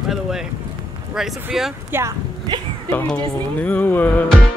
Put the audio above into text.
By the way. Right, Sophia? Yeah. A whole new world.